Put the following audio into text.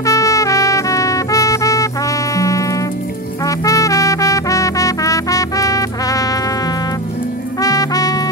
(no speech)